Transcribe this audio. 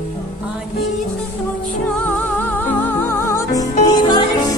Они зазвучат, и.